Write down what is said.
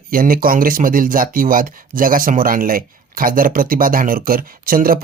यांनी काँग्रेसमधील जातीवाद जगासमोर आणलाय. खासदार प्रतिभा धानोरकर चंद्रपूर.